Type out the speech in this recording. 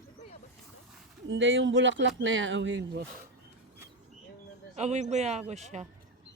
Hindi, yung bulaklak na yan, amoy mo. Amoy bayabas siya.